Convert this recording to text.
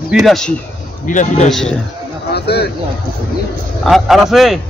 82। 82 টাকা। আর আছে?